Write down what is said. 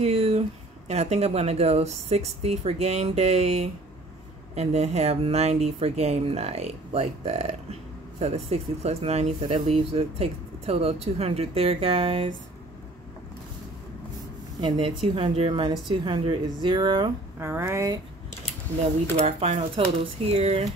And I think I'm going to go 60 for game day and then have 90 for game night, like that. So the 60 plus 90, so that leaves it takes a total of 200 there, guys. And then 200 minus 200 is 0. All right. And then we do our final totals here.